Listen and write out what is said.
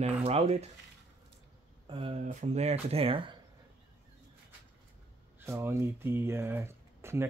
Then route it from there to there. So I need the connect.